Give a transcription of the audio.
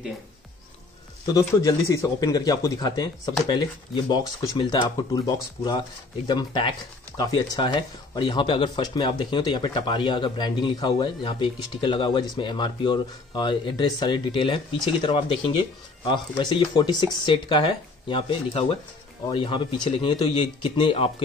तो दोस्तों जल्दी से इसे ओपन करके आपको दिखाते हैं। सबसे पहले ये बॉक्स कुछ मिलता है आपको, टूल बॉक्स पूरा एकदम पैक, काफ़ी अच्छा है। और यहाँ पे अगर फर्स्ट में आप देखेंगे तो यहाँ पे टपारिया का ब्रांडिंग लिखा हुआ है, यहाँ पे एक स्टिकर लगा हुआ है जिसमें MRP और एड्रेस सारे डिटेल है। पीछे की तरफ आप देखेंगे, वैसे ये 46 सेट का है यहाँ पे लिखा हुआ है। और यहाँ पे पीछे लिखेंगे तो ये कितने आपके